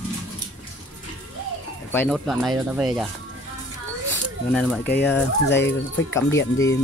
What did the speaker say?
Quay nốt đoạn này rồi ta về chả. Cái này là mấy cái dây phích cắm điện gì.